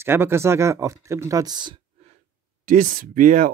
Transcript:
Skywalker Saga auf dem dritten Platz. Das wäre.